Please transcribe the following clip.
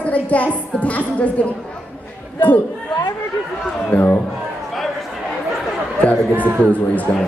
Gonna guess, the passenger's giving clue. No. Driver gives the clues where he's going.